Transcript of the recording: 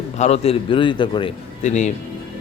ভারতের বিরোধিতা করে তিনি।